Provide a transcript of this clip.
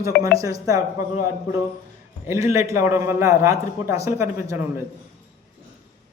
ఒక మనిషి వస్తే అటుపక్క ఇప్పుడు ఎల్ఈడి లైట్లు అవ్వడం వల్ల రాత్రిపూట అసలు కనిపించడం లేదు.